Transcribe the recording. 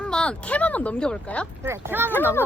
한번 캠 한번 넘겨볼까요? 그래, 캠 한번.